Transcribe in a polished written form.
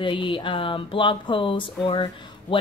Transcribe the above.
The blog post or